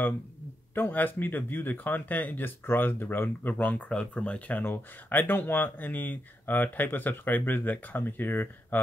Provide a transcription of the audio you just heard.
Don't ask me to view the content. It just draws the wrong crowd for my channel. I don't want any type of subscribers that come here.